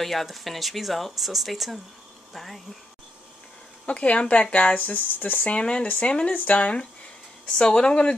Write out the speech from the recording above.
Y'all the finished result, so stay tuned. Bye. Okay, I'm back, guys. This is the salmon. The salmon is done. So what I'm going to